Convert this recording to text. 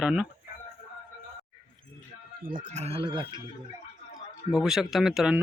मित्रांनो. मला खायला घातलं. बघू शकता मित्रांनो.